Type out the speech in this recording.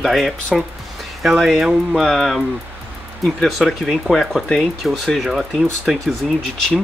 Da Epson. Ela é uma impressora que vem com EcoTank, ou seja, ela tem os tanquezinhos de tinta.